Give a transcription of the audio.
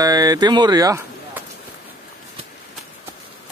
Timur ya.